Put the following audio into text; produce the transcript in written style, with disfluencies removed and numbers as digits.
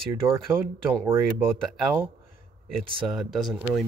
Your door code. Don't worry about the L. It doesn't really